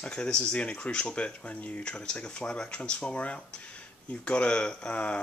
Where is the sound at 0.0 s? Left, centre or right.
Centre.